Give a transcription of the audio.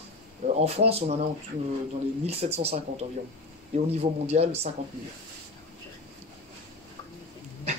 En France, on en a dans les 1750 environ. Et au niveau mondial, 50 000.